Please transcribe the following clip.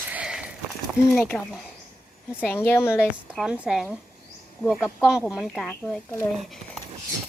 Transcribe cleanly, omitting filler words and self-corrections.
ในกรอบ แสงเยอะมันเลยสะท้อนแสง บวกกับกล้องผมมันกากด้วยก็เลย